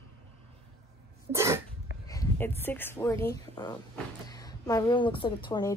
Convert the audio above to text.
It's 6:40. My room looks like a tornado.